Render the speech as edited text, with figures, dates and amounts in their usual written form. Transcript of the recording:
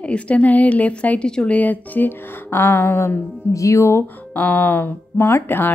Eastern highway left সাইডে চলে যাচ্ছে জিও মার্ট, আর।